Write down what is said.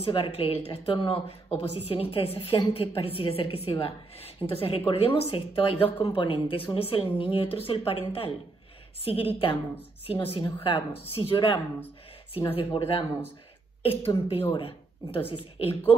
Barclay, el trastorno oposicionista desafiante pareciera ser que se va. Entonces recordemos esto, hay dos componentes, uno es el niño y otro es el parental. Si gritamos, si nos enojamos, si lloramos, si nos desbordamos, esto empeora. Entonces, el cómo